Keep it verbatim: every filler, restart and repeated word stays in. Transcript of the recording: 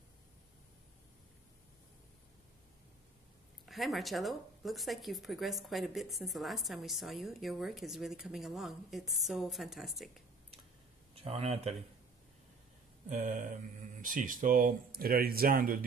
Hi Marcello, looks like you've progressed quite a bit since the last time we saw you. Your work is really coming along. It's so fantastic. Ciao Natalie. Ehm, sì, sto realizzando il